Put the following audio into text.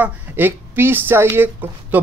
एक पीस चाहिए तो।